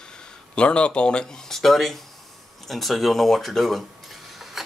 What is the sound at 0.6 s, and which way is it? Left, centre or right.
Speech, left.